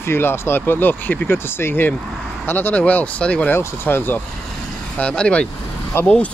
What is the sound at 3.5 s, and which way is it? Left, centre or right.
Speech, left.